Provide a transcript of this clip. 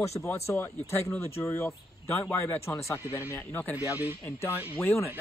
Wash the bite site, you've taken all the jewelry off. Don't worry about trying to suck the venom out. You're not going to be able to, and don't wee on it.